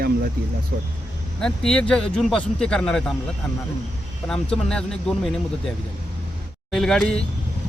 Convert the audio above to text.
अंमलात येईल असं वाटतं? नाही, ती 1 जूनपासून ते करणार आहेत, अंमलात आणणार आहेत. पण आमचं म्हणणं आहे अजून एक 2 महिने मुदत द्यावी त्यांना. बैलगाडी.